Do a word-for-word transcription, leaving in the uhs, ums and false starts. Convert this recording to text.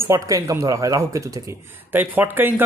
ফটকা ইনকাম ধরা হয় রাহু কেতু থেকে। তাই ফটকা ইনকাম।